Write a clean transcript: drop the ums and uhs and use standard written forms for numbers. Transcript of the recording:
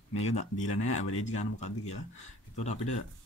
මේක දීලා නෑ ඇවරේජ් ගාන මොකද්ද කියලා. එතකොට අපිට.